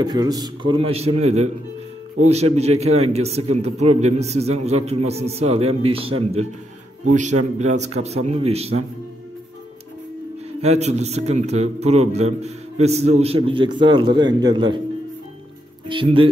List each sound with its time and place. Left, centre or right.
0.0 s a man's voice: centre
10.6 s a man's voice: right
15.9 s a man's voice: centre